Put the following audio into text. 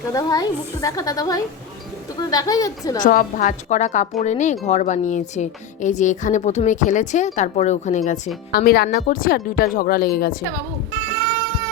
দাদা ভাই, মুখটা দেখা। দাদা ভাই, তোকে তো দেখাই যাচ্ছে না। সব ভাঁজ করা কাপড় এনে ঘর বানিয়েছে। এই যে এখানে প্রথমে খেলেছে, তারপরে ওখানে গেছে। আমি রান্না করছি আর দুইটা ঝগড়া লেগে গেছে। বাবু।